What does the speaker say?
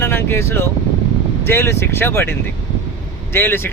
కేసులో జైలు శిక్ష పడింది. జైలు శిక్ష.